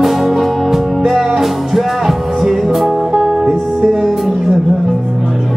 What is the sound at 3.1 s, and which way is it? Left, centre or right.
Music, centre.